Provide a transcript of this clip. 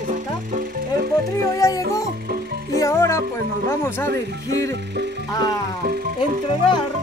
Acá el potrillo ya llegó y ahora pues nos vamos a dirigir a entregar.